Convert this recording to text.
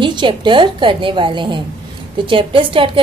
Chapter करने वाले हैं। तो चैप्टर स्टार्ट।